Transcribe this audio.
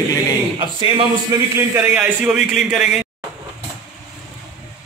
अब सेम हम उसमें भी क्लीन करेंगे, आईसी को भी क्लीन करेंगे।